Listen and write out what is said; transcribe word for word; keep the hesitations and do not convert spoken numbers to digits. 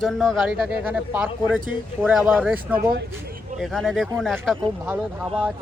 জন্য গাড়িটাকে এখানে পার্ক করেছি, করে আবার রেস্ট নেবো। এখানে দেখুন একটা খুব ভালো ধাবা আছে।